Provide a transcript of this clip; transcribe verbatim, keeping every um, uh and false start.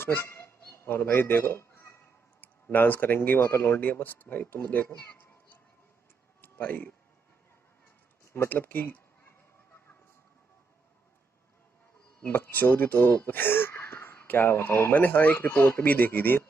और भाई देखो डांस करेंगी वहाँ पर लौंडिया मस्त भाई, तुम देखो भाई, मतलब कि बकचोदी तो क्या बताऊँ। मैंने हाँ एक रिपोर्ट भी देखी थी।